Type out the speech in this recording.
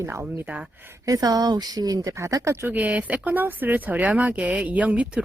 나옵니다. 그래서 혹시 이제 바닷가 쪽에 세컨하우스를 저렴하게 2억 밑으로